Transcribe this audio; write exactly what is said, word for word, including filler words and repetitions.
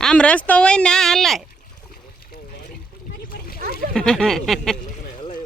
આમ રસ્તો હોય ને આ હલાય.